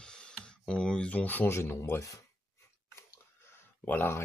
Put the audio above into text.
Ils ont changé de nom, bref. Voilà.